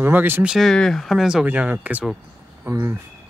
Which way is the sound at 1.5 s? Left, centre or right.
Centre.